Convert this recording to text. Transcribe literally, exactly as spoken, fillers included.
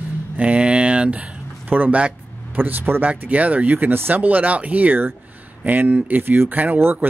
And put them back, put it, put it back together. You can assemble it out here, and if you kind of work with